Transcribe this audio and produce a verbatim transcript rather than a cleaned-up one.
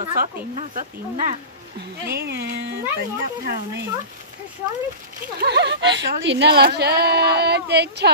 Số tiền nào, số tiền nào. Nè, tiền nhóc thầu nè. Chị nó là sẽ chơi.